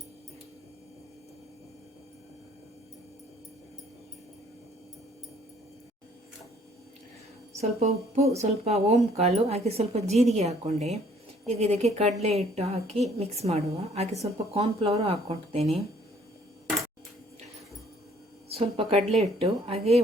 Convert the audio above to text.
ಸ್ವಲ್ಪ ಉಪ್ಪು, ಸ್ವಲ್ಪ ಓಂ ಕಾಳು, ಹಾಗೆ ಸ್ವಲ್ಪ ಜೀರಿಗೆ ಹಾಕ್ಕೊಂಡೆ. ಈಗ ಇದಕ್ಕೆ ಕಡಲೆ ಹಿಟ್ಟು ಹಾಕಿ ಮಿಕ್ಸ್ ಮಾಡುವ. ಹಾಗೆ ಸ್ವಲ್ಪ ಕಾರ್ನ್ಫ್ಲವರು ಹಾಕ್ಕೊಳ್ತೇನೆ. ಸ್ವಲ್ಪ ಕಡಲೆ ಹಿಟ್ಟು ಹಾಗೆ.